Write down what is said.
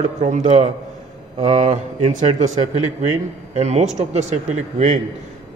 From the inside the cephalic vein, and most of the cephalic vein.